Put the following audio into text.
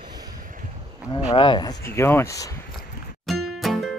All right, let's get going.